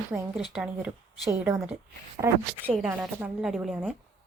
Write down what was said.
എനിക്ക് ഭയങ്കര ഇഷ്ടമാണ് ഈ ഒരു ഷെയ്ഡ് വന്നിട്ട്. റെഡ് ഷെയ്ഡാണ് കേട്ടോ, നല്ല അടിപൊളിയാണ്.